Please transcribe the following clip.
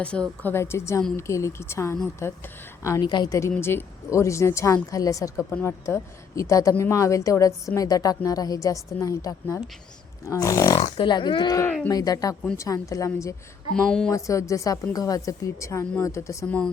असं खव्याचेच जामून केले की छान होतात आणि काहीतरी म्हणजे ओरिजिनल छान खाल्ल्यासारखं पण वाटतं. इथं आता मी मावेल तेवढाच मैदा टाकणार आहे, जास्त नाही टाकणार. आणि जितकं लागेल तितकं मैदा टाकून छान त्याला म्हणजे मऊ असं जसं आपण गव्हाचं पीठ छान मळतो तसं मळून.